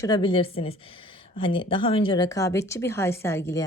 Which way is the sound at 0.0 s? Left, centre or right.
Centre.